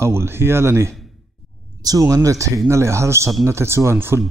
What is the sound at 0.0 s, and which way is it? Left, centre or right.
Speech, right.